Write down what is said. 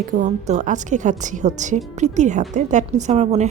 তো আজকে খাচ্ছি হচ্ছে প্রীতির হাতে, that means আমার বোনের।